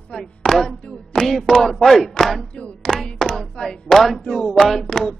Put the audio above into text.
1 2 3 4 5. 1 2 3 4 5. 1 2 1 2.